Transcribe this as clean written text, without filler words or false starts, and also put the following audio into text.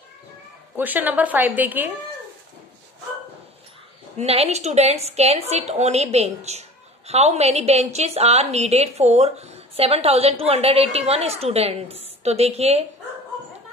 Question number 5 देखिए, 9 students can sit on a bench, how many benches are needed for 7281 students. तो देखिए।